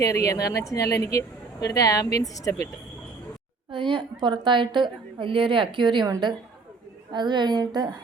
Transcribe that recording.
Share ചെയ്യാന്ന്. കാരണം വെച്ച് കഴിഞ്ഞാൽ എനിക്ക് ഇവിടുത്തെ ആംബിയൻസ് ഇഷ്ടപ്പെട്ടു. അതിന് പുറത്തായിട്ട് വലിയൊരു അക്വേറിയമുണ്ട്. അത് കഴിഞ്ഞിട്ട്.